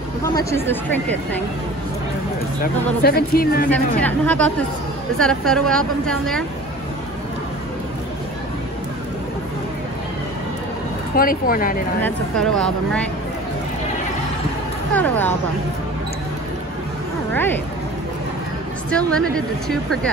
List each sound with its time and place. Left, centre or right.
0.2 s a woman's voice: centre
2.6 s speech: left
3.7 s a woman's voice: centre
11.1 s speech: left
12.0 s a woman's voice: centre
15.0 s speech: centre
18.9 s a woman's voice: centre